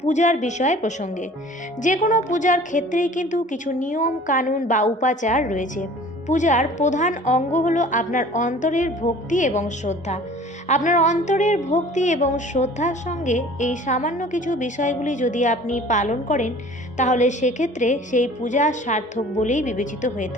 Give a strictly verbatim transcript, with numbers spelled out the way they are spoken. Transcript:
পূজার বিষয় প্রসঙ্গে যে কোনো পূজার ক্ষেত্রেই কিন্তু কিছু নিয়ম কানুন বা উপাচার রয়েছে। পূজার প্রধান অঙ্গ হলো আপনার অন্তরের ভক্তি এবং শ্রদ্ধা। আপনার অন্তরের ভক্তি এবং শ্রদ্ধার সঙ্গে এই সামান্য কিছু বিষয়গুলি যদি আপনি পালন করেন, তাহলে সেক্ষেত্রে সেই পূজা সার্থক বলেই বিবেচিত হয়ে থাকে।